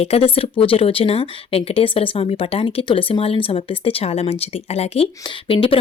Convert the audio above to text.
ఏకాదశి పూజ రోజున వెంకటేశ్వర స్వామి పటానికి తులసిమాలను సమర్పిస్తే చాలా మంచిది. అలాగే పిండి